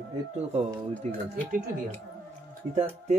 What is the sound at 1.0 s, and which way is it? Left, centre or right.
Speech, right.